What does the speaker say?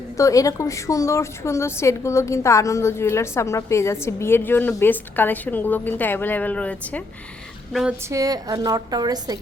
তো এরকম সুন্দর সুন্দর সেটগুলো কিন্তু আনন্দ জুয়েলার্স আমরা পেয়ে যাচ্ছি। বিয়ের জন্য বেস্ট কালেকশনগুলো কিন্তু অ্যাভেলেবেল রয়েছে। আমরা হচ্ছে নর্থ টাওয়ারের।